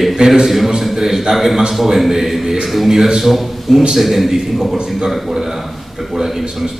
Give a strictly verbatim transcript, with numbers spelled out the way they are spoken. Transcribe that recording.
Pero si vemos entre el target más joven de, de este universo, un setenta y cinco por ciento recuerda, recuerda quiénes son estos.